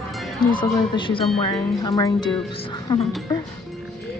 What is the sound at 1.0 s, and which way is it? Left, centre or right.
Speech, centre.